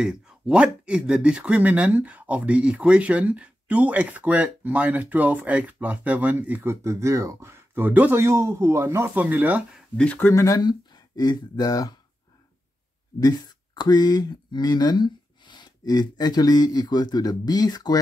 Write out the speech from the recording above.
What is the discriminant of the equation 2x squared minus 12x plus 7 equal to 0? So those of you who are not familiar, discriminant is actually equal to the b squared.